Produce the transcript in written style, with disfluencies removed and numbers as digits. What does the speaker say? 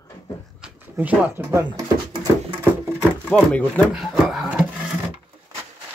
Nincs már több benne. Van még ott, nem?